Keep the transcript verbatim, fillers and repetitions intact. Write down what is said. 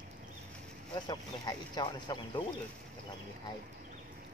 អឺស្រុកមីហៃចកនៅស្រុកមណ្ឌលច្រឡំមីហៃ។